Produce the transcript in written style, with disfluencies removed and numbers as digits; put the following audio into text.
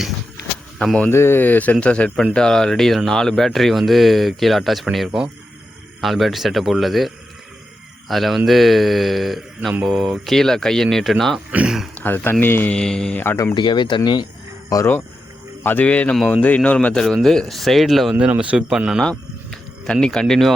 நம்ம வந்து sensor set பண்ணிட்டு ஆல்ரெடி இதில் 4 பேட்ரி வந்து கீழே அட்டாச் பண்ணியிருக்கோம். 4 பேட்ரி செட்டப் உள்ளது. அதில் வந்து நம்ம கீழே கையை நீட்டுனா அது தண்ணி ஆட்டோமேட்டிக்காகவே தண்ணி வரும். அதுவே நம்ம வந்து இன்னொரு மெத்தட் வந்து சைடில் வந்து நம்ம ஸ்வீப் பண்ணோன்னா தண்ணி கண்டினியூவாக.